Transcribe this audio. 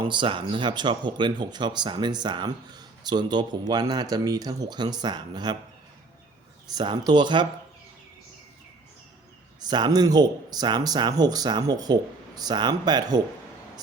3นะครับ ชอบ 6 เล่น 6 ชอบ 3 เล่น 3 ส่วนตัวผมว่าน่าจะมีทั้ง 6 ทั้ง 3 นะครับ 3 ตัวครับ 316 336 366 386